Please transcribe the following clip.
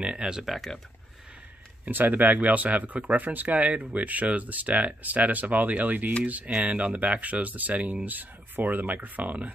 As a backup. Inside the bag, we also have a quick reference guide, which shows the status of all the LEDs, and on the back shows the settings for the microphone.